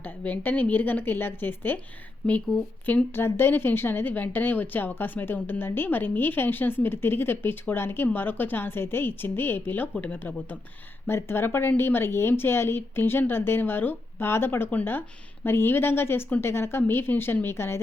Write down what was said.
వెంటనే మీరు కనుక ఇలాగ చేస్తే మీకు రద్దయిన పెన్షన్ అనేది వెంటనే వచ్చే అవకాశం అయితే ఉంటుందండి. మరి మీ పెన్షన్స్ మీరు తిరిగి తెప్పించుకోవడానికి మరొక ఛాన్స్ అయితే ఇచ్చింది ఏపీలో కూటమి ప్రభుత్వం. మరి త్వరపడండి. మరి ఏం చేయాలి? పెన్షన్ రద్దయిన వారు బాధపడకుండా మరి ఈ విధంగా చేసుకుంటే కనుక మీ పెన్షన్ మీకు అనేది.